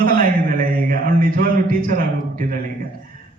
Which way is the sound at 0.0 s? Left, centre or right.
Right.